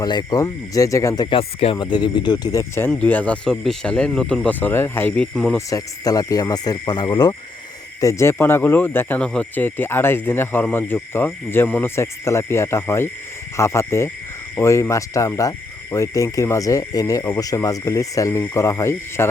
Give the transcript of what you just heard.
আলাইকুম। যে যেখান থেকে আজকে আমাদের এই ভিডিওটি দেখছেন, 2024 সালের নতুন বছরের hybrid monosex tilapia মাছের পোনাগুলো। তো যে পোনাগুলো দেখানো হচ্ছে এটি 28 দিনে হরমোনযুক্ত যে মনোসেক্স তেলাপিয়াটা হয় হাফাতে, ওই মাছটা আমরা ওই ট্যাঙ্কির মাঝে এনে অবশ্যই মাছগুলি সেলমিং করা হয়। সারা।